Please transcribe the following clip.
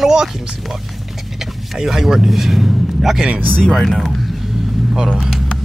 The walkie. Let me see walkie. How you work this? You all can't even see right now. Hold on.